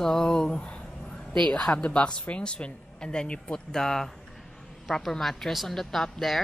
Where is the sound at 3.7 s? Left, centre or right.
Centre.